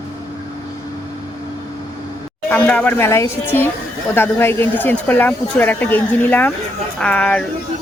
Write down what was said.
আমরা আবার মেলায় এসেছি। ও দাদুভাই গেঞ্জি চেঞ্জ করলাম, পুচুর আর একটা গেঞ্জি নিলাম। আর